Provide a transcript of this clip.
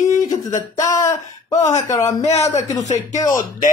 Que tá, porra, cara, uma merda, que não sei o que, odeio.